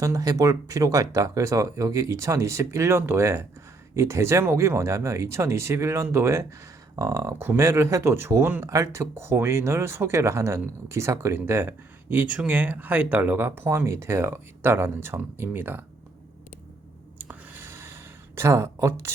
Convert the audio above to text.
해볼 필요가 있다. 그래서 여기 2021년도에 이 대제목이 뭐냐면 2021년도에 구매를 해도 좋은 알트코인을 소개를 하는 기사글인데 이 중에 하이달러가 포함이 되어 있다라는 점입니다. 자, 어찌